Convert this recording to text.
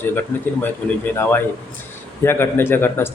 घटनेतील मयत मुलीचे नाव आहे. या घटनेच्या घटनास्थळी.